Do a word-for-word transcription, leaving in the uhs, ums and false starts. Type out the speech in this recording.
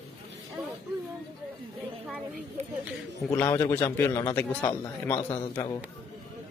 उनको लाहा बछर को चैंपियन ला ओना तेगे को साब ला एमा को।